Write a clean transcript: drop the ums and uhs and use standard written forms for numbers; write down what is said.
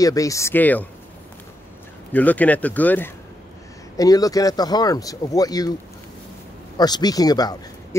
Based scale. You're looking at the good and you're looking at the harms of what you are speaking about.